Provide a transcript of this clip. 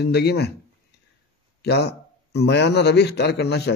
ज़िंदगी में क्या मयाना रवी इख्तियार करना चाहिए।